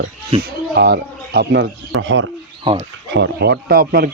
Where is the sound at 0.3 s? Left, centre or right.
Right.